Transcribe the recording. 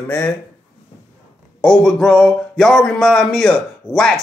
Man. Overgrown. Y'all remind me of wax.